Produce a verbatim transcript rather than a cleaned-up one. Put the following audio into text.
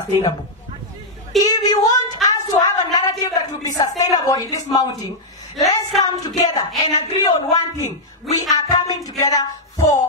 Sustainable. If you want us to have a narrative that will be sustainable in this mountain, let's come together and agree on one thing. We are coming together for.